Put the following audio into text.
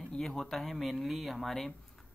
ये होता है मेनली हमारे।